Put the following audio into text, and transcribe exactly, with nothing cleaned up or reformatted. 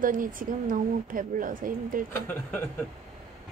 더니 지금 너무 배불러서 힘들다.